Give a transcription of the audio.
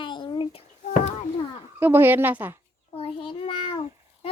มันทอดเหรอ คือบ่เห็นนะสะ บ่เห็นเรา